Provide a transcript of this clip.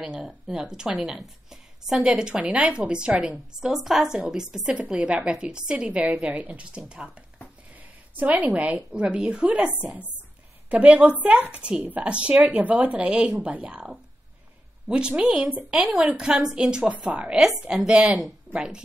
The 29th. Sunday the 29th, we'll be starting skills class, and it will be specifically about Refuge City. Very, very interesting topic. So anyway, Rabbi Yehuda says, Gabei rotzech ktiv asher yavo et re'ehu bayar, which means anyone who comes into a forest and then, right,